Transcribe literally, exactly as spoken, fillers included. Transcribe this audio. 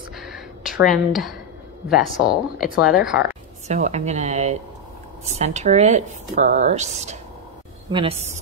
Trimmed vessel. It's leather hard. So I'm gonna center it first. I'm gonna